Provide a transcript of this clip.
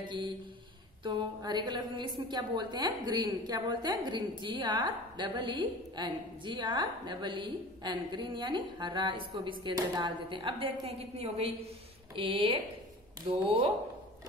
की। तो हरे कलर को इंग्लिश में क्या बोलते हैं? ग्रीन। क्या बोलते हैं? Green. GREEN, GREEN, green यानी हरा। इसको भी इसके अंदर डाल देते हैं। अब देखते हैं कितनी हो गई, 1 2।